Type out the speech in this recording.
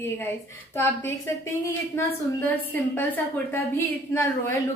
ये गाइस, तो आप देख सकते हैं कि ये इतना सुंदर सिंपल सा कुर्ता भी इतना रॉयल लुक।